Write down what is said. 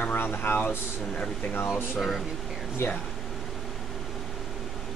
Around the house and everything else. Or You needed a new care. Yeah.